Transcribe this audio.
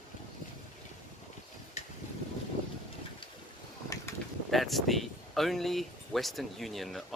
That's the only Western Union.